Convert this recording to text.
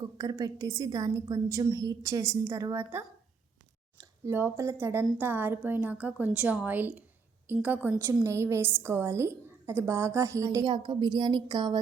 Cooker పెట్టేసి దాన్ని కొంచెం హీట్ చేసిన తర్వాత లోపల తడంతా ఆరిపోయినాక కొంచెం ఆయిల్, ఇంకా కొంచెం నెయ్యి వేసుకోవాలి. అది బాగా హీట్ అయ్యాక బిర్యానీకి కావాల్సిన.